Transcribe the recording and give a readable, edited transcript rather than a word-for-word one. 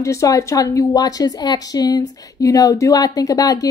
Just started trying to watch his actions. You know, do I think about